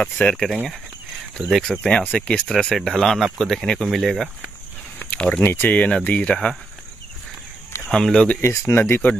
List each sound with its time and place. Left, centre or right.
0.0 s speech: centre
4.9 s a sound: left
5.4 s speech: left
7.9 s speech: centre
8.4 s speech: left